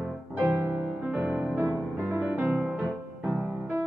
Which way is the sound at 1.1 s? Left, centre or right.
Centre.